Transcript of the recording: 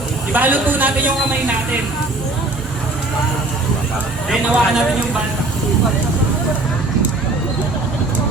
Ibalot po natin yung kamay natin. Then, hawakan natin yung bata.